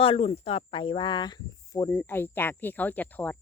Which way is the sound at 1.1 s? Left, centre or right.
Left.